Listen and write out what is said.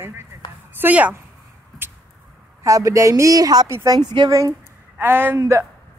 So yeah. Happy day me, happy Thanksgiving, and.